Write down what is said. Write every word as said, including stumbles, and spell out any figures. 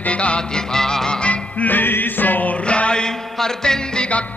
Ti fa. Li sorai. Ardendi.